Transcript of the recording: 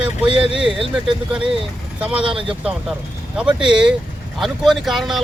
పోయేది, హెల్మెట్ ఎందుకని సమాధానం చెప్తూ ఉంటారు. కాబట్టి అనుకోని కారణాల.